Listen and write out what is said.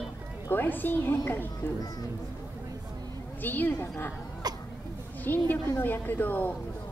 ごえ新変化菊、自由玉、新緑の躍動。